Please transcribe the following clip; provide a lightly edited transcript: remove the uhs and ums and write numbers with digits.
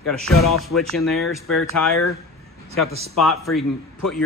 Got a shut-off switch in there, spare tire. It's got the spot for you can put